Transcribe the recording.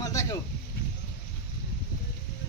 मला दाखव.